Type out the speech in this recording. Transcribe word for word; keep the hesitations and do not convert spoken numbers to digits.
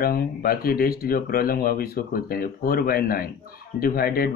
रहा हूँ, बाकी रेस्ट जो प्रॉब्लम हुआ इसको खुद करेंगे। Four by nine divided.